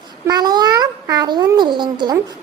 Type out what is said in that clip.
Malayalam അറിയുന്നില്ലെങ്കിലും.